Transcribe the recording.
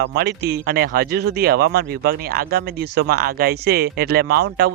મળી હતી અને હજુ સુધી હવામાન વિભાગની આગામી દિવસોમાં આગાહી છે. એટલે માઉન્ટ આબુ.